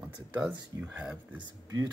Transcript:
Once it does, you have this beautiful.